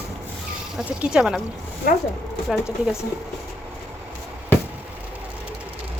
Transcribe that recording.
আচ্ছা, কি চা বানাবি? লাল চা। লাল চা, ঠিক আছে।